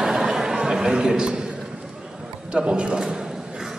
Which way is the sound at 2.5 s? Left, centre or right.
Right.